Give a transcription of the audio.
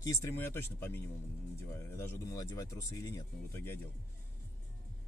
Такие стримы я точно по минимуму надеваю. Я даже думал, одевать трусы или нет, но в итоге одел.